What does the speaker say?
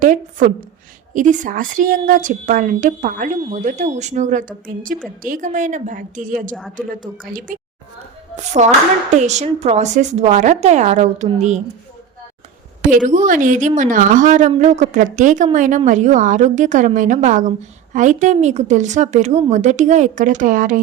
Food. ఇది శాస్త్రీయంగా చెప్పాలంటే పాలు మొదట ఉష్ణోగ్రత పెంచి ప్రత్యేకమైన బ్యాక్టీరియా జాతులతో కలిపి ఫార్మెంటేషన్ ప్రాసెస్ ద్వారా తయారవుతుంది. పెరుగు అనేది మన ఆహారంలో ఒక ప్రత్యేకమైన మరియు ఆరోగ్యకరమైన భాగం. అయితే మీకు తెలుసా పెరుగు మొదటిగా ఎక్కడ తయారైంది?